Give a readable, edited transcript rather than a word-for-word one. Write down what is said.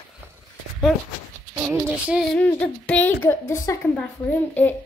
And this is the second bathroom. It